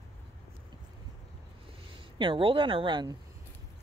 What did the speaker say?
You gonna roll down or run?